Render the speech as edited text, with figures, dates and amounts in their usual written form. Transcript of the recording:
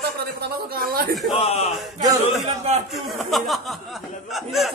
Pertandingan pertama tuh kalah. Wah, jilat batu.